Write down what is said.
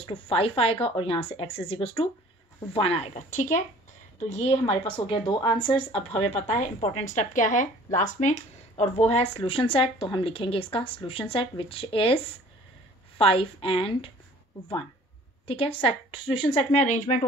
To 5 आएगा और यहाँ से x is equals to 1 आएगा, ठीक है। तो ये हमारे पास हो गया दो आंसर्स। अब हमें पता है इंपॉर्टेंट स्टेप क्या है लास्ट में, और वो है सोल्यूशन सेट। तो हम लिखेंगे इसका solution set which is 5 and 1, ठीक है। सोल्यूशन सेट में अरेंजमेंट।